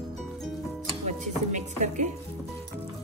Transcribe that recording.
इसको अच्छे से मिक्स करके।